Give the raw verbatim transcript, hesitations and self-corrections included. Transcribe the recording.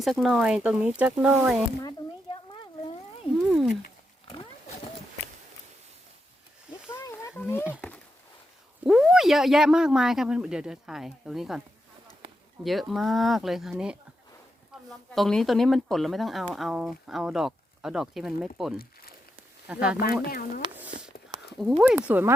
สักหน่อย ตรงนี้จักหน่อย มาตรงนี้เยอะมากเลย อืม นี่ก้อยมาตรงนี้ อู้เยอะแยะมากมายค่ะเพื่อนเดี๋ยวเดี๋ยวถ่ายตรงนี้ก่อน เยอะมากเลยค่ะนี่ ตรงนี้ตรงนี้มันป่นเราไม่ต้องเอาเอาเอาดอก เอาดอกที่มันไม่ป่นนะ ดอกบาน คะนู่น ไม่เอาเนาะ อุ้ยสวยมาก